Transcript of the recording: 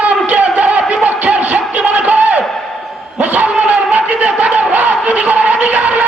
ইসলামকে যারা বিপক্ষের শক্তি মনে করে, মুসলমানের মাটিতে তাদের রাজনীতি করার অধিকার।